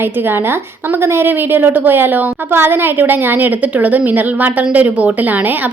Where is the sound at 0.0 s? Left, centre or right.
Right.